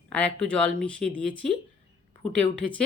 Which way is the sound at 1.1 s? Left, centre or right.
Right.